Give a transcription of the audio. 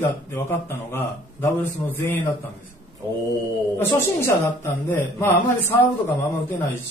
だって分かったのがダブルスの全英だったんです。初心者だったんで、まあ、あまりサーブとかもあんま打てないし。